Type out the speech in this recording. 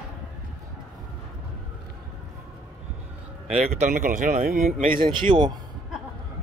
¿Qué tal me conocieron? A mí me dicen Chivo.